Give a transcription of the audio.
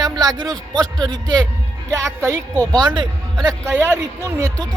એમ લાગી રહ્યું સ્પષ્ટ રીતે કે આ કઈ કૌભાંડ અને કયા રીતનું નેતૃત્વ.